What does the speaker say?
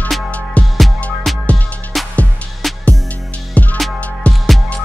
(no speech)